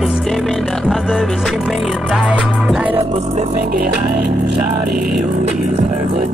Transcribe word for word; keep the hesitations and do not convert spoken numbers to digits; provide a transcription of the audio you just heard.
Staring the other is gripping your thigh. Light up a spliff and get high. Shawty, you deserve a